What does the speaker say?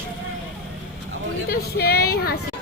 তুই তো সেই হাসি।